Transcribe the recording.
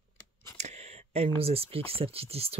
Elle nous explique sa petite histoire.